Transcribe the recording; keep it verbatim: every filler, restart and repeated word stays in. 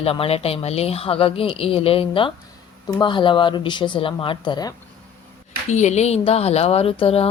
ಮಳೆ ಟೈಮಲ್ಲಿ. ಹಾಗಾಗಿ ಈ ಎಲೆಯಿಂದ ತುಂಬ ಹಲವಾರು ಡಿಶಸ್ ಎಲ್ಲ ಮಾಡ್ತಾರೆ. ಈ ಎಲೆಯಿಂದ ಹಲವಾರು ಥರ.